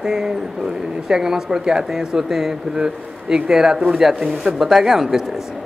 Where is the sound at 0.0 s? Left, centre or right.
Centre.